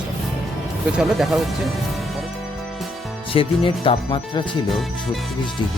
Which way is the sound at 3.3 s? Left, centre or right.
Centre.